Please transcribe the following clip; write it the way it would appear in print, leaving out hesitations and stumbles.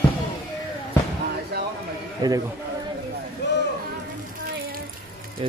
ये देखो।